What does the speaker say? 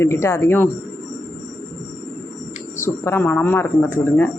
கிண்டிட்டு அதையும் சூப்பராக மணமாக இருக்கும் பார்த்துக்கிடுங்க.